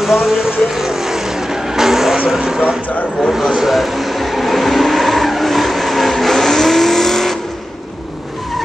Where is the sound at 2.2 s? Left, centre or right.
Centre.